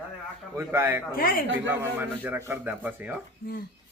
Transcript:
કોઈ પાસે ભીમા મામાનો જરા કર દા પછી હો. હા.